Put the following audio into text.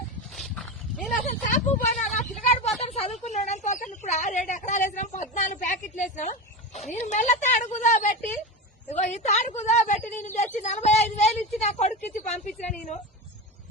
నేను అసలు షాపు పోనా, నా పిల్లగాడు పోతాను చదువుకున్నాడు అనుకోతాను. ఇప్పుడు 6-7 ఎకరాలు వేసినాం, 14 ప్యాకెట్లు వేసినాం. నేను మెల్ల తాడు కుదా పెట్టి, ఇగో ఈ తాడు కుదా పెట్టి నేను తెచ్చి 45,000 ఇచ్చి నా కొడుకు ఇచ్చి పంపించిన నేను.